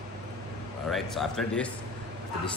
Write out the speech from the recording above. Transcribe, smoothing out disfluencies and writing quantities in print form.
Alright, so after this